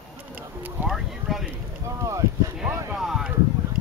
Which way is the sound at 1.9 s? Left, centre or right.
Right.